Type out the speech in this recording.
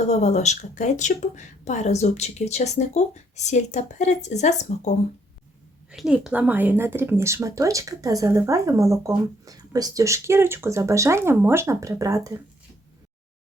Столова ложка кетчупу, пару зубчиків часнику, сіль та перець за смаком. Хліб ламаю на дрібні шматочки та заливаю молоком. Ось цю шкірочку за бажанням можна прибрати.